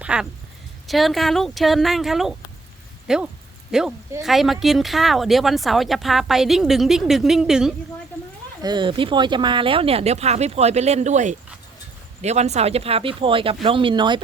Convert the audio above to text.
ผัด เชิญค่ะลูกเชิญนั่งค่ะลูก เร็วเร็วใครมากินข้าว เดี๋ยววันเสาร์จะพาไปดิ้งดึงดิ้งดึงดิ้งดึง พี่พลอยจะมาแล้ว เออพี่พลอยจะมาแล้วเนี่ยเดี๋ยวพาพี่พลอยไปเล่นด้วย เดี๋ยววันเสาร์จะพาพี่พลอยกับน้องมินน้อย